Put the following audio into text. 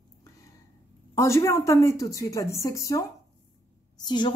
Alors, je vais entamer tout de suite la dissection. Si je